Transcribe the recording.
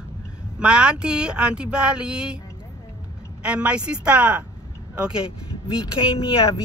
My auntie, Auntie Valley, and my sister. Okay, we came here.